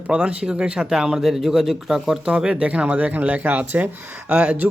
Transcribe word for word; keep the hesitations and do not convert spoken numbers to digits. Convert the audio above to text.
প্রধান শিক্ষকের সাথে আমাদের যোগাযোগটা করতে হবে। দেখেন, আমাদের এখানে লেখা আছে।